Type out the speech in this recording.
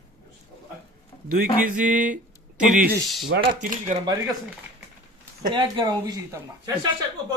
2 KG 30। বেড়া 30 গ্রাম বাড়ি গেছে, 1 গ্রাম বেশি দিতাম না। শেষ শেষ।